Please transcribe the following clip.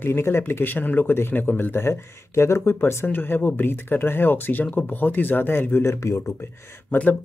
Clinical application हम लोग को देखने को मिलता है कि अगर कोई पर्सन जो है वो ब्रीथ कर रहा है ऑक्सीजन को बहुत ही ज़्यादा एल्वियोलर PO2 पे, मतलब।